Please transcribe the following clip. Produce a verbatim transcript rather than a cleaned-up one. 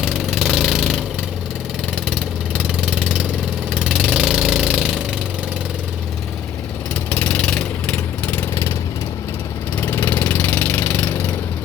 (no speech)